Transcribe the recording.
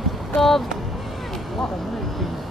Gov.